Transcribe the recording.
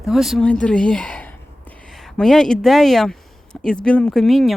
Тож, мої дорогі, моя ідея із білим камінням.